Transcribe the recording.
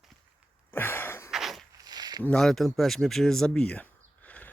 No ale ten pesz mnie przecież zabije.